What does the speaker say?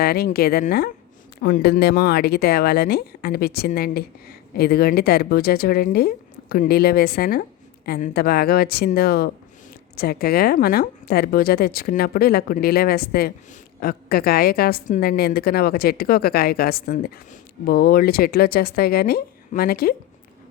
ఇంకేదన్నా ఉంటుందేమో అడిగి తేవాలని అనిపించిందండి. ఇదిగోండి తర్బూజా చూడండి, కుండీలో వేశాను, ఎంత బాగా వచ్చిందో. చక్కగా మనం తర్బూజా తెచ్చుకున్నప్పుడు ఇలా కుండీలో వేస్తే ఒక్క కాయ కాస్తుందండి. ఎందుకన్నా ఒక చెట్టుకు ఒక కాయ కాస్తుంది. బోల్డ్ చెట్లు వచ్చేస్తాయి కానీ మనకి.